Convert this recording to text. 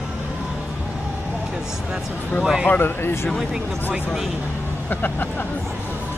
Because that's what the boy, We're in the heart of Asian the only thing the boy can eat.